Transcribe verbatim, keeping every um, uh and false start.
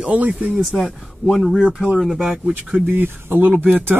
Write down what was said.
The only thing is that one rear pillar in the back, which could be a little bit uh,